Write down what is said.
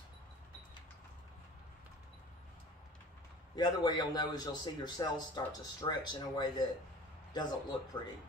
The other way you'll know is you'll see your cells start to stretch in a way that doesn't look pretty.